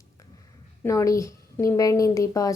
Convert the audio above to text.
ನೋಡಿ, ನಿಂಬೆಹಣ್ಣಿನ ದೀಪ.